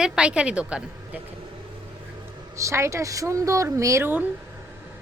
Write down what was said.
পাইকারি দোকান। দেখেন শাড়িটা সুন্দর মেরুন।